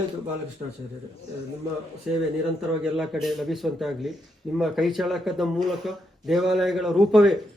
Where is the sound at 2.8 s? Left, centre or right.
Centre.